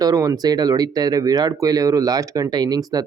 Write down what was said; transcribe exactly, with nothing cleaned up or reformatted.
ಅವರು ಒಂದು ಸೈಡಲ್ಲಿ ಹೊಡಿತಾ ಇದ್ರೆ, ವಿರಾಟ್ ಕೊಹ್ಲಿ ಅವರು ಲಾಸ್ಟ್ ಗಂಟ ಇನ್ನಿಂಗ್ಸ್ನ.